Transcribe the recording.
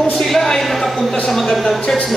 Kung sila ay nakapunta sa magandang church.